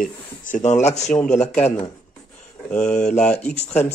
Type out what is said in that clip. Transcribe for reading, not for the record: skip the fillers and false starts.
C'est dans l'action de la canne. La Xtrem